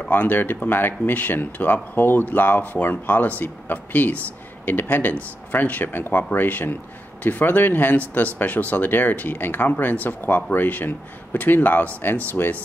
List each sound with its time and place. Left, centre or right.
0.0 s speech: left